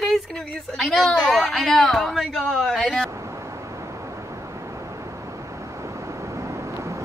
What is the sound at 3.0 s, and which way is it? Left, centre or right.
Vehicle, right.